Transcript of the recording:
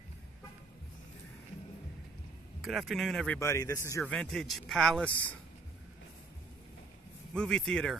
Good afternoon, everybody. This is your Vintage Palace movie theater.